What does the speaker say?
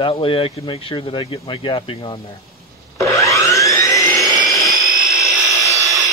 That way I can make sure that I get my gapping on there.